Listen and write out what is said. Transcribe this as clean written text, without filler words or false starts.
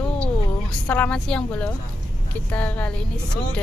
Selamat siang Bolo. Kita kali ini sudah